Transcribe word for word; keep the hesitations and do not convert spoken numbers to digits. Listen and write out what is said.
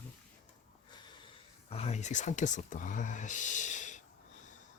아, 이 새끼 삼켰어 또. 아씨.